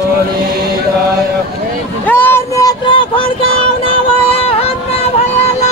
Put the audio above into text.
नेत्र खड्काउन भए।